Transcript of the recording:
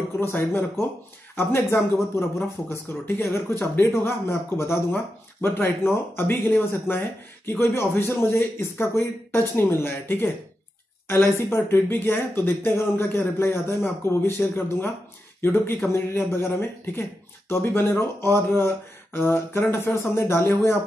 करो, साइड में रखो, अपने एग्जाम के ऊपर पूरा पूरा फोकस करो, ठीक है। अगर कुछ अपडेट होगा मैं आपको बता दूंगा, but right now अभी के लिए बस इतना है कि कोई भी ऑफिशियल मुझे इसका कोई टच नहीं मिल रहा है, ठीक है। LIC पर ट्वीट भी किया है, तो देखते हैं अगर उनका क्या रिप्लाई आता है, मैं आपको वो भी शेयर कर दूंगा यूट्यूब की कम्युनिटी टैब वगैरह में, ठीक है। तो अभी बने रहो और करंट अफेयर्स हमने डाले हुए हैं।